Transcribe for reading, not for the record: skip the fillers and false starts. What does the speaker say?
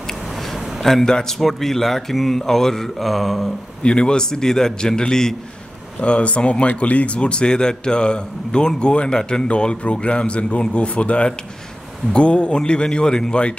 And that's what we lack in our university, that generally some of my colleagues would say that don't go and attend all programs and don't go for that. Go only when you are invited.